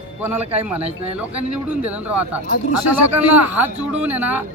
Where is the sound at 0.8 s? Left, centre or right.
Centre.